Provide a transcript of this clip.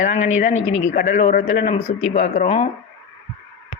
வேளாங்கண்ணி தான் இன்றைக்கி கடலோரத்தில் நம்ம சுற்றி பார்க்குறோம்.